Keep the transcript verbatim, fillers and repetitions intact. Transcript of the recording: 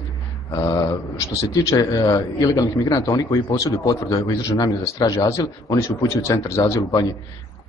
Što se tiče ilegalnih migranata, oni koji poseduju potvrdu o izraženoj namjeri da traže azil, oni se upućuju u centar za azil u Banji.